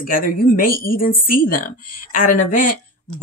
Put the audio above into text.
Together. You may even see them at an event.